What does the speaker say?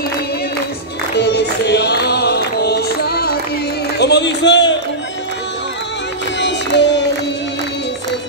Te deseamos a ti. ¿Cómo dice? Cumpleaños felices.